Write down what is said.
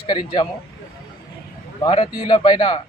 ఆవిష్కరించాము. భారతీయుల పైన.